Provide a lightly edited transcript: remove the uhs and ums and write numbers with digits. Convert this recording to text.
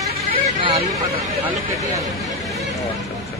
না, আলু কাটা, আলু কেটে আলু। ও আচ্ছা আচ্ছা।